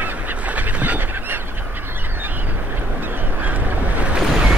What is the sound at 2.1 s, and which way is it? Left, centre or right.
Boat, right.